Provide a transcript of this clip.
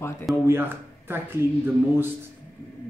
Poate. We are tackling the most